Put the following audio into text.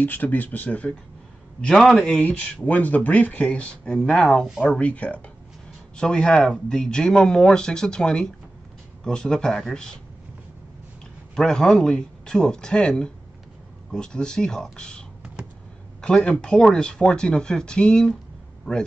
To be specific. John H. wins the briefcase, and now our recap. So we have the J'Mon Moore, 6 of 20, goes to the Packers. Brett Hundley, 2 of 10, goes to the Seahawks. Clinton Portis, 14 of 15, Red.